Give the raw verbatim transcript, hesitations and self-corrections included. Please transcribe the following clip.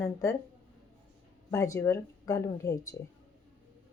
नंतर भाजीवर घालून घ्यायचे.